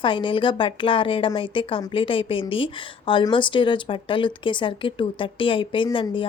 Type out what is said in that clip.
ఫైనల్గా బట్టలు ఆరేయడం అయితే కంప్లీట్ అయిపోయింది. ఆల్మోస్ట్ ఈరోజు బట్టలు ఉతికేసరికి 2:30 అయిపోయిందండి.